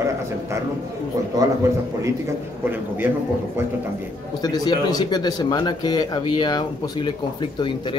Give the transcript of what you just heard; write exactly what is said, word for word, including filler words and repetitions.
A sentarnos con todas las fuerzas políticas, con el gobierno, por supuesto, también. Usted decía a principios de semana que había un posible conflicto de interés.